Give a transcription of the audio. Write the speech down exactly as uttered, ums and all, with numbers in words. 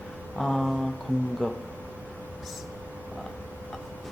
어, 공급.